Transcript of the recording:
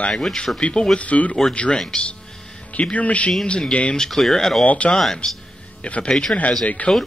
Language for people with food or drinks. Keep your machines and games clear at all times. If a patron has a coat